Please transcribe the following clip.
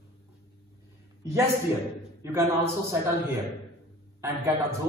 Yes, dear, you can also settle here and get a job.